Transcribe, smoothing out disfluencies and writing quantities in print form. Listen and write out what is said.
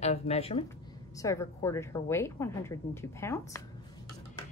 Of measurement. So I've recorded her weight, 102 pounds.